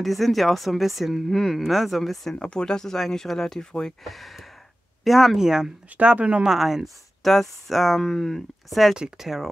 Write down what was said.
Die sind ja auch so ein bisschen, ne, so ein bisschen, obwohl das ist eigentlich relativ ruhig. Wir haben hier Stapel Nummer 1, das Celtic Tarot.